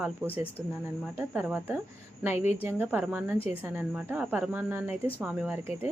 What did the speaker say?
పాలు పోసేస్తున్నాను అనమాట. తర్వాత నైవేద్యంగా పరమాన్నం చేశాను అనమాట. ఆ పరమాన్నాన్ని అయితే స్వామివారికి అయితే